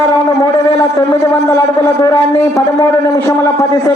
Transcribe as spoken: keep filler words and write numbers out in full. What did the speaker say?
Round మూడు వేల తొమ్మిది వందల అడుగుల దూరాన్ని పదమూడు నిమిషముల పది.